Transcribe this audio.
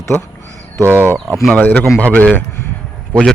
তো আপনারা এরকমভাবে।